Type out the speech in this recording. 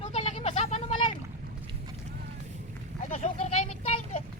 Ito lagi masapa no malay. Ay, nasukar kayo mitay.